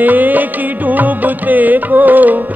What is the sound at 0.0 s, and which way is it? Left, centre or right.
Music, right.